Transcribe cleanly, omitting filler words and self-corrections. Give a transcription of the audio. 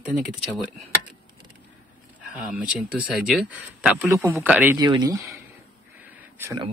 Dan kita cabut. Ha, macam tu saja. Tak perlu pun buka radio ni. So nak